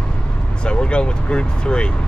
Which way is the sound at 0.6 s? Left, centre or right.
Centre.